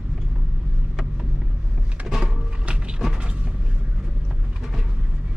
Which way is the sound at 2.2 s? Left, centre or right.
Right.